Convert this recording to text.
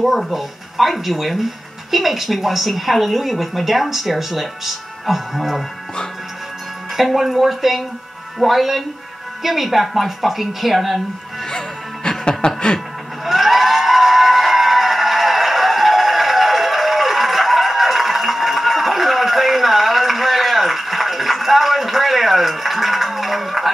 Adorable. I do him. He makes me want to sing hallelujah with my downstairs lips. Oh. And one more thing, Rylan, give me back my fucking cannon. I've not seen that. That was brilliant. That was brilliant.